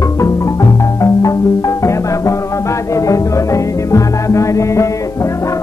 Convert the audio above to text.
Cɛbakɔrɔ baasi de to ne ma la ka di.